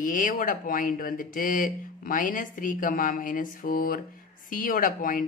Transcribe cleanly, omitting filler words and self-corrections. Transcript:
ஏவோட பாயிண்ட் வந்துட்டு -3, -4, சியோட பாயிண்ட்.